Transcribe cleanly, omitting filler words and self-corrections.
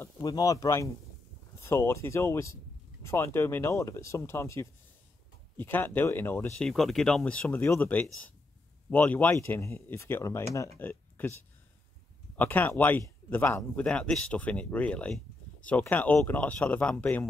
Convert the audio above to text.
With my brain thought is always try and do them in order, but sometimes you can't do it in order, so you've got to get on with some of the other bits while you're waiting, if you get what I mean. Because I can't weigh the van without this stuff in it, really. So I can't organise for the van being